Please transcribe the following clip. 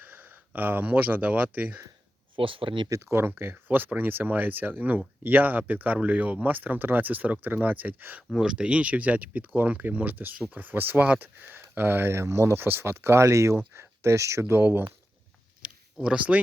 Можна давати фосфорні підкормки. Фосфорні це мається. Ну, я підкармлюю мастером 13-40-13, можете інші взяти підкормки, можете суперфосфат, монофосфат калію, теж чудово. В рослині.